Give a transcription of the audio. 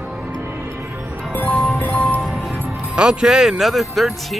Okay, another 13.